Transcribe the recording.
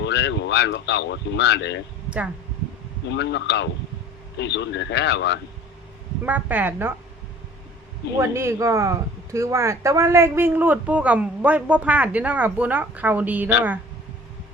เลยหมู่บ้านว่าเก่าสิมาเด้ จ้ะ มันมาเก่าที่สุดแท้ๆว่ะ มา8เนาะงวดนี้ก็ถือว่า แต่ว่าเลขวิ่งรูดปูกับบ่พลาดอยู่เนาะค่ะปูเนาะเข้าดีเนาะค่ะ